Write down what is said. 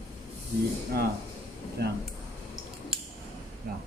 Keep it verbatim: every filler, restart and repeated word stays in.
一二三。